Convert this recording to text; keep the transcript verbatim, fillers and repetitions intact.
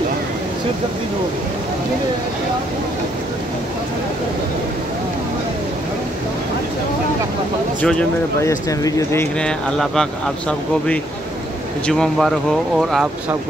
जो जो मेरे भाई इस टाइम वीडियो देख रहे हैं, अल्लाह पाक आप सबको भी जुमा मुबारक हो और आप सबको।